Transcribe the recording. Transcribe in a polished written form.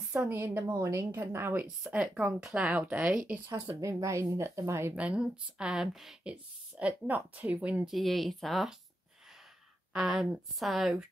Sunny in the morning and now it's gone cloudy. It hasn't been raining at the moment. It's not too windy either. So